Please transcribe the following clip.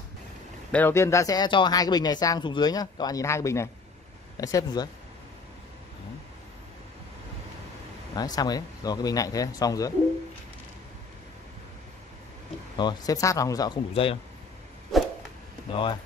Đây, đầu tiên ta sẽ cho hai cái bình này sang xuống dưới nhá. Các bạn nhìn hai cái bình này. Đấy, xếp xuống dưới. Đấy, xong rồi đấy. Rồi cái bình này thế xong dưới. Rồi xếp sát vào không sợ không đủ dây đâu. Rồi.